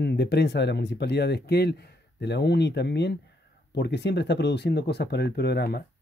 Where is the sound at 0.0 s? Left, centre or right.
Left.